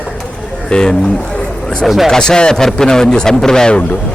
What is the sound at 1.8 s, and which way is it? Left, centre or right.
Speech, centre.